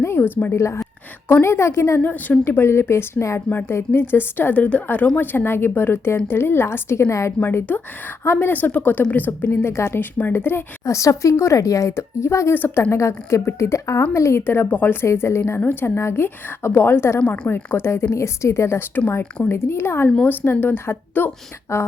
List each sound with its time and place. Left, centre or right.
0.0 s a woman's voice: left
0.5 s a woman's voice: left
2.0 s a woman's voice: left
7.3 s a woman's voice: left
10.8 s a woman's voice: left
15.0 s a woman's voice: left
18.9 s a woman's voice: left